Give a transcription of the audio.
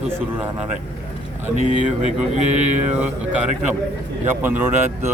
तो सुरू राहणार आहे आणि वेगवेगळे कार्यक्रम या पंधरवड्यात.